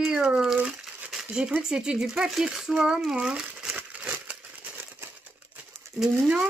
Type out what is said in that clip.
J'ai cru que c'était du papier de soie, moi. Mais non.